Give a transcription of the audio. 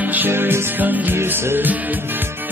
Sure is conducive.